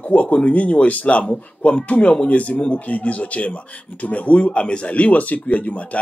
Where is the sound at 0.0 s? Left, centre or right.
Left.